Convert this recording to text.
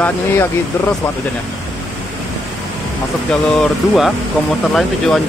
Ini lagi deras banget hujannya. Masuk jalur 2, Commuter Line tujuan